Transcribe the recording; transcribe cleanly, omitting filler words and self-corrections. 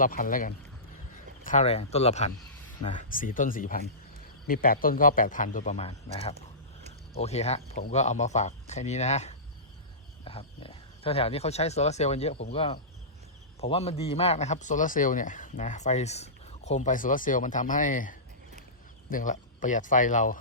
ละพันแล้วกัน ค่าแรงต้นละพันนะสี่ต้น4,000มี8ต้นก็8,000โดยประมาณนะครับ โอเคฮะ ผมก็เอามาฝากแค่นี้นะฮะ นะครับเนี่ยแถวๆนี้เขาใช้โซลาร์เซลล์กันเยอะผมว่ามันดีมากนะครับโซลาร์เซลล์เนี่ยนะไฟโคมไฟโซลาร์เซลล์มันทำให้ หนึ่งละประหยัดไฟเรา